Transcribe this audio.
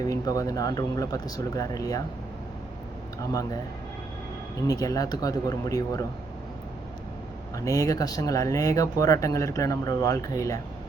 வீண் போகாதுன்னு ஆண்டவர் உங்களை பார்த்து சொல்லுகிறார் இல்லையா? ஆமாங்க, இன்றைக்கி எல்லாத்துக்கும் அதுக்கு ஒரு முடிவு வரும். அநேக கஷ்டங்கள், அநேக போராட்டங்கள் இருக்கிற நம்மளோட வாழ்க்கையில்.